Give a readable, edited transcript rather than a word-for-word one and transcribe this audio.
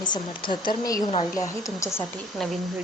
समर्थ. तर मी घेऊन आलेले आहे तुमच्यासाठी एक नवीन व्हिडिओ.